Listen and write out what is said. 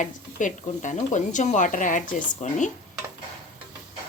పెట్టుకుంటాను. కొంచెం water add చేసుకొని.